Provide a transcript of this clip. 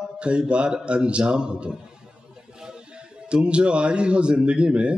कई बार अंजाम हो तुम। तुम जो आई हो जिंदगी में।